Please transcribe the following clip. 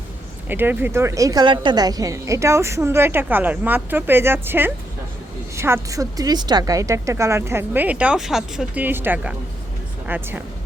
এটার ভিতর এই কালারটা দেখেন, এটাও সুন্দর একটা কালার, মাত্র পেয়ে যাচ্ছেন 730 টাকা। এটা একটা কালার থাকবে, এটাও 730 টাকা। আচ্ছা।